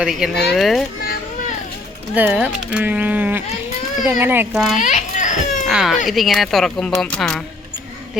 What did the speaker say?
ചോദിക്കുന്നത്. ഇതെങ്ങനെയൊക്കെ? ഇതിങ്ങനെ തുറക്കുമ്പം.